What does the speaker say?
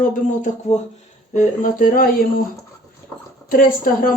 Робимо тако, натираємо 300 грам.